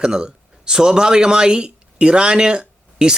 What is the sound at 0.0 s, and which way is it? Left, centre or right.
Speech, centre.